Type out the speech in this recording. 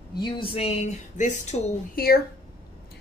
Using this tool here.